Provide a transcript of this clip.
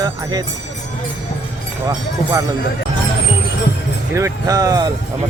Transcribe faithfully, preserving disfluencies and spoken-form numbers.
आहेत. वा, खूप आनंद. श्री विठ्ठल.